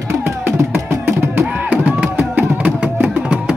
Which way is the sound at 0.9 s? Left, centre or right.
Right.